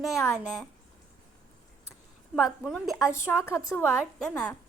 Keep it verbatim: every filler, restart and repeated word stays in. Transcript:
Ne yani? Bak, bunun bir aşağı katı var, değil mi?